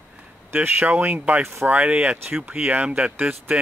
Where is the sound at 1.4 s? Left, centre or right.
Right.